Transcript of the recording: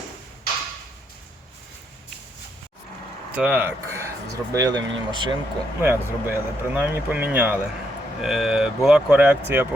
Так, зробили мені машинку. Ну як зробили, принаймні поміняли. Була корекція по